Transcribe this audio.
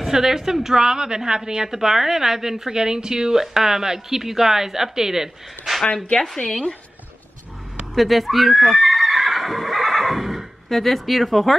So there's some drama been happening at the barn and I've been forgetting to keep you guys updated. I'm guessing that this beautiful horse